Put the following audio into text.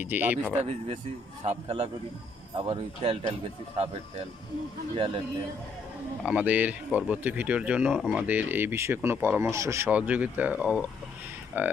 যে এইভাবে তাবিজ বেশি সাপ খেলা করি, আবার ওই তেল টেল বেশি, সাপের তেল, শিয়ালের তেল। আমাদের পরবর্তী ভিডিওর জন্য আমাদের এই বিষয়ে কোনো পরামর্শ, সহযোগিতা।